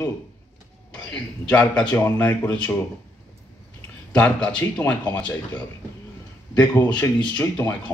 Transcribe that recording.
যার কাছে অন্যায় করেছো তার কাছেই তোমায় ক্ষমা চাইতে হবে। দেখো, সে নিশ্চয়ই তোমায় ক্ষমা।